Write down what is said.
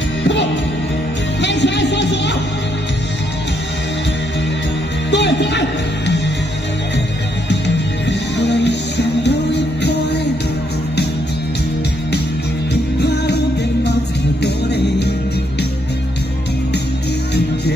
Come on，开起来，双手！对，再来。